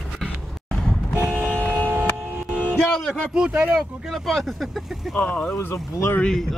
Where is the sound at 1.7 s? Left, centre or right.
Right.